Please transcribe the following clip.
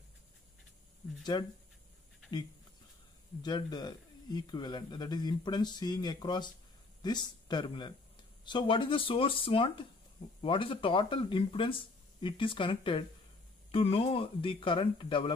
Z equivalent, that is impedance seeing across this terminal. So what is the source want? What is the total impedance it is connected to know the current development?